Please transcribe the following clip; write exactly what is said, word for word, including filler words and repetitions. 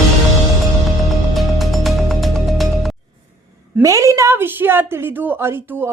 ಮೇಲಿನ ವಿಷಯ ತಿಳಿದು ಅರಿತು.